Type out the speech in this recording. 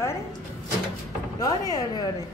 अरे अरे अरे अरे।